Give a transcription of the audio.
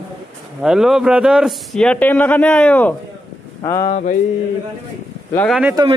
Hello brothers, यहाँ tent लगाने आए हो? हाँ भाई, लगाने तो।